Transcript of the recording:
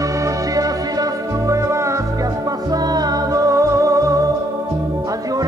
Luchas y las pruebas que has pasado, has llorado.